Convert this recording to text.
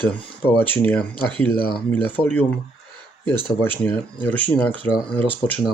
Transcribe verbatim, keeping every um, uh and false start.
Po łacinie Achillea millefolium. Jest to właśnie roślina, która rozpoczyna